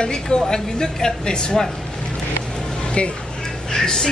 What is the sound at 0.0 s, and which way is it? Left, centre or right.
Speech, left.